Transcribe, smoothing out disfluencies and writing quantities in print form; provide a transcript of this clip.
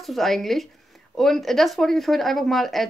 Du es eigentlich? Und das wollte ich euch heute einfach mal